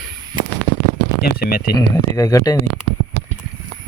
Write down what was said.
કેમ છે મેથી? મેથી કઈ ઘટે નહીં.